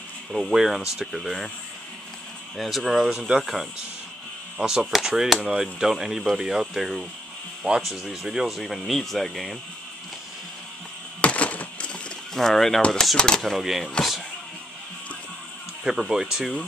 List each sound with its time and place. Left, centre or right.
0.3 s speech: centre
2.5 s speech: centre
3.2 s speech: centre
4.6 s speech: centre
11.1 s a sound: left
12.4 s speech: centre
15.8 s speech: centre